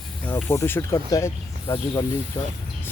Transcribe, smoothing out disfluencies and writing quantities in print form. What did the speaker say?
Photoshoot करतायत राजीव गांधीचा.